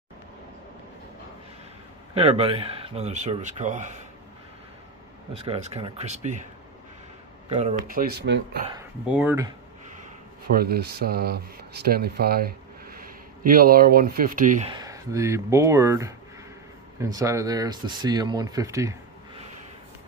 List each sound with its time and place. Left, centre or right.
2.1 s speech: right
5.3 s speech: right
7.4 s speech: right
9.0 s speech: centre
10.5 s speech: right
14.7 s speech: centre